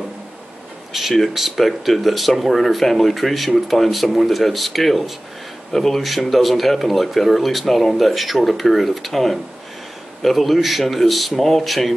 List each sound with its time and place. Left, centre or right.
0.9 s speech: centre